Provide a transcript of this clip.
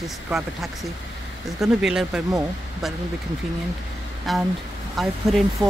Just grab a taxi. It's going to be a little bit more, but it'll be convenient. And I put in 4.